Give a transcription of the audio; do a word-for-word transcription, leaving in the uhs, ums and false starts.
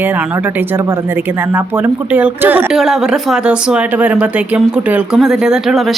ആണ് കേട്ടോ ടീച്ചർ പറഞ്ഞിരിക്കുന്നത്. എന്നാൽ പോലും കുട്ടികൾക്ക് കുട്ടികൾ അവരുടെ ഫാദേഴ്സുമായിട്ട് വരുമ്പോഴത്തേക്കും കുട്ടികൾക്കും അതിന്റേതായിട്ടുള്ള.